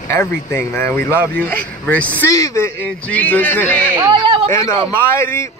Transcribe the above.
Everything, man. We love you. Receive it in Jesus' name. Oh, yeah, one more In the mighty.